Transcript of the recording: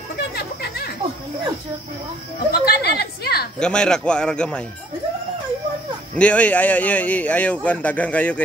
Pakana, pakana. Pakana lang siya. Gamay ra kuha ra gamay. Hindi oy, ayaw ayaw ayaw kan daghang kayo kay.